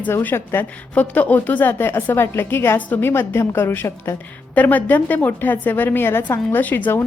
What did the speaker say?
शिजवू शकतात. फक्त ओतू जात आहे असं वाटलं की गॅस तुम्ही मध्यम करू शकतात. तर मध्यम ते मोठ्या आचेवर मी याला चांगलं शिजवून.